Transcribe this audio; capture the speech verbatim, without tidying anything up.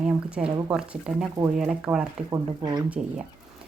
നമുക്ക് ചിലവ് കുറച്ചിട്ട് തന്നെ കോഴികളൊക്കെ വളർത്തി കൊണ്ടുപോവുകയും ചെയ്യാം.